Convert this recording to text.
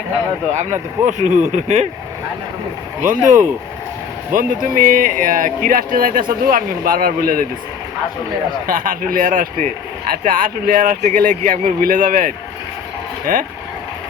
আমরা তো পশুর। বন্ধু বন্ধু, তুমি কি রাষ্ট্রে যাইতেছো তো? আমি বারবার বলে যাইতেছি, আশুলিয়া রাষ্ট্রে। আচ্ছা, আশুলিয়া রাষ্ট্রে গেলে কি আপনি ভুলে যাবেন? হ্যাঁ।